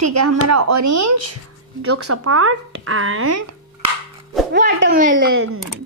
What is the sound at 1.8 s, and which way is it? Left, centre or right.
Speech, right.